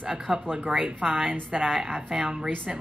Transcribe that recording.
A couple of great finds that I found recently.